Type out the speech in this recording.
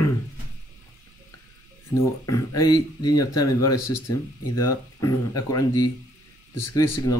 انه اي linear time invariant system، إذا اكو عندي discrete signal.